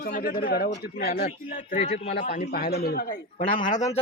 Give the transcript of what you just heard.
दिवसामध्ये जरी गडावरती तुम्ही आलात तर येथे तुम्हाला पाणी पाहायला मिळेल. पण हा महाराजांचा.